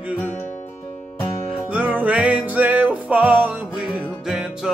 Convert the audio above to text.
Good. The rains, they will fall and we'll dance.